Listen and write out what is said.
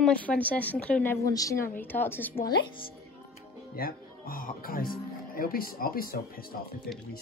My friends list, including everyone's seen our retards, as well as. Yeah. Oh, guys, I'll be so pissed off if it.